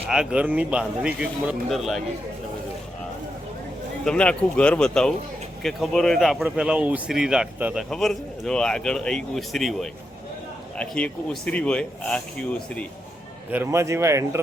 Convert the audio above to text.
આ ઘરની બાંધણી કંઈક મને સુંદર લાગી. તમે જો, આ તમને આખું ઘર બતાવું કે ખબર હોય તો આપણે પહેલાં ઓસરી રાખતા હતા, ખબર છે? જો આગળ અહીં ઓસરી હોય, આખી એક ઓસરી હોય, આખી ઓસરી. ઘરમાં જેવા એન્ટર.